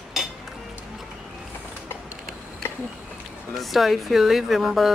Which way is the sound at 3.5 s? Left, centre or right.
Centre.